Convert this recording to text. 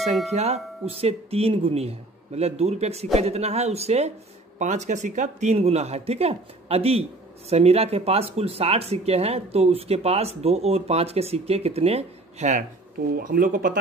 संख्या उससे 3 गुनी है, मतलब 2 रुपये का सिक्का जितना है उससे 5 का सिक्का 3 गुना है, ठीक है। यदि समीरा के पास कुल 60 सिक्के हैं तो उसके पास 2 और 5 के सिक्के कितने हैं? तो हम लोग को पता।